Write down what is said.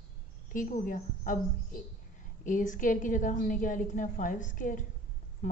ठीक हो गया। अब ए स्क्वायर की जगह हमने क्या लिखना है? 5 स्क्वायर।